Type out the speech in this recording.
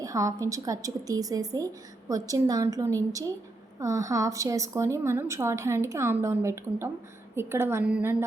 Half inch ఖర్చుకు తీసేసి వచ్చిన దాంట్లో నుంచి హాఫ్ చేసుకొని మనం షార్ట్ హ్యాండ్కి ఆమ్ డౌన్ పెట్టుకుంటాం. ఇక్కడ 1.